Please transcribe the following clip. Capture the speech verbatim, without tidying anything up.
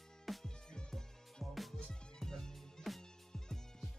उसकी उनको नॉर्मल रोज ट्रेनिंग करने के लिए।